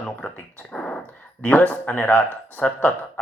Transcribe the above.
પ્રતીક છે. દિવસ અને રાત સતત.